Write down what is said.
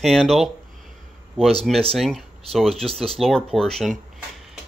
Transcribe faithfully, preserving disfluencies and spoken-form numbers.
Handle was missing, so it was just this lower portion.